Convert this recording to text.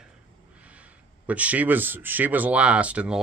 Which she was last in the